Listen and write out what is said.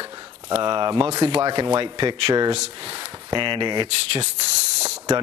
Mostly black and white pictures, and it's just stunning.